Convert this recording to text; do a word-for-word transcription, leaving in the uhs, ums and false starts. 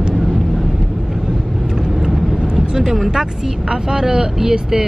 Suntem în taxi, afară este